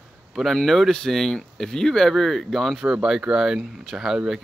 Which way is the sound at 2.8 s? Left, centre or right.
Centre.